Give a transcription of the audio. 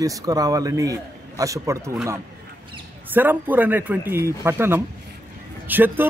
తీసుకురావాలని ఆశపడుతూ ఉన్నాం. సెరంపూర్ అనేటువంటి పట్టణం.